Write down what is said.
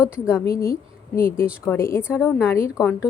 গামিনী নির্দেশ করে। এছাড়াও নারীর কণ্ঠ।